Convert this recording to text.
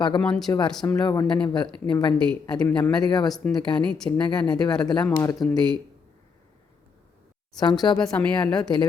పొగమంచు వర్షంలా ఉండనివ్వండి. అది నెమ్మదిగా వస్తుంది కానీ చిన్నగా నది వరదలా మారుతుంది. సంక్షోభ సమయాల్లో.